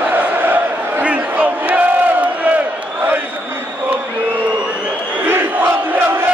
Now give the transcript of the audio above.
Vriend van de Joden! Hij is een vriend van de Joden! Vriend van de Joden!